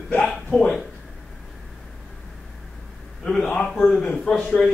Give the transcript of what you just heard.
That point. It would have been awkward, it would have been frustrating.